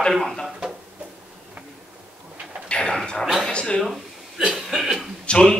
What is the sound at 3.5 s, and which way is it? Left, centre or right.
Speech, left.